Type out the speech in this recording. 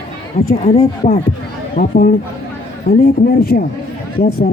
असे अनेक पाठ आपण अनेक वर्ष या.